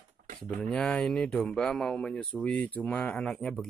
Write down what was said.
Sebenarnya ini domba mau menyusui, cuma anaknya begitu.